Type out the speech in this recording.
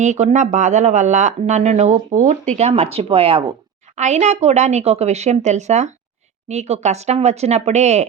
నీకున్న బాధల వల్ల నన్ను నువ్వు పూర్తిగా మర్చిపోయావు. అయినా కూడా నీకు ఒక విషయం తెలుసా? నీకు కష్టం వచ్చినప్పుడే.